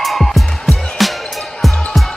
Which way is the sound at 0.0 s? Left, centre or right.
Centre.